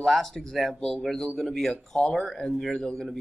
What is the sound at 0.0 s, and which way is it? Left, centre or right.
A man's voice, centre.